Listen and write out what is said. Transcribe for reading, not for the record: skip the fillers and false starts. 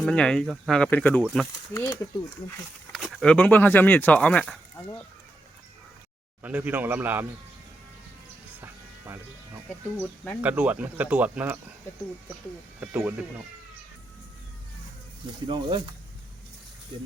มันใหญ่ก็น่าก็เป็นกระดูดมัน นี่กระตูดมันสิ เออเบิ่งเบิ่งเขาจะเอามีดเสาะเอาแม่ เอาโลด มันเด้อพี่น้องลำลามนี่มาเลยพี่น้อง กระตูดมัน กระดวดมันกระตวดมันอะ กระตูดกระตูด กระตูดเลยพี่น้องนี่พี่น้องเอ้ย